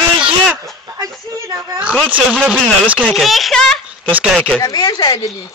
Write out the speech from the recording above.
Weet je? Zie je nou wel? Goed zo, hoeveel heb je er nou? Laat eens kijken. 9. Laat eens kijken. Ja, meer zijn er niet.